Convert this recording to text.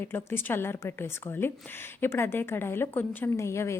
ప్లేట్లోకి తీసి చల్లారి పెట్టేసుకోవాలి. ఇప్పుడు అదే కడాయిలో కొంచెం నెయ్యి.